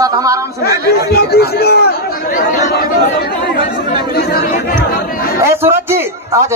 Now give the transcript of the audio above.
हम आराम से। ए सूरज जी आ।